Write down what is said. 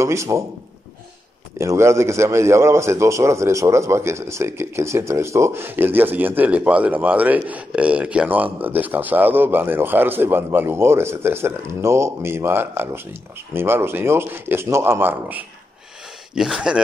Lo mismo. En lugar de que sea media hora, va a ser 2 horas, 3 horas, va que sienten esto. Y el día siguiente el padre, la madre, que no han descansado, van a enojarse, van de mal humor, etcétera, etcétera. No mimar a los niños. Mimar a los niños es no amarlos. Y en